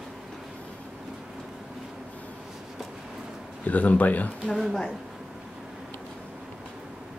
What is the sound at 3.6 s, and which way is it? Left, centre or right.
Speech, left.